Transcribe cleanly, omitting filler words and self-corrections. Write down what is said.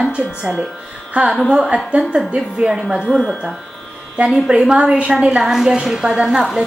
रोमांचित झाले. हा अनुभव अत्यंत दिव्य आणि मधुर होता. त्यांनी प्रेमावेशाने लहानग्या श्रीपादांना आपल्या